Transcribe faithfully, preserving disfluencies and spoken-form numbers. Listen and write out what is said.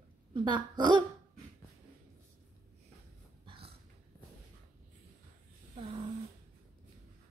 בר.